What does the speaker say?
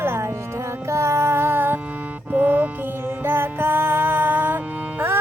Dhaka, Kokil Dhaka.